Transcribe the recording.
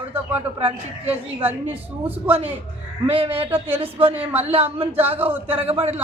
ఆవిడతో పాటు ఫ్రెండ్షిప్ చేసి ఇవన్నీ చూసుకొని మేమేటో తెలుసుకొని మళ్ళీ అమ్మని జాగా తిరగబడి.